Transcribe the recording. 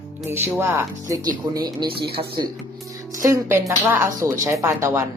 มีชื่อว่าซึกิคุนิมิชิคัตสึ ซึ่งเป็นนักล่าอสูรใช้ปานตะวัน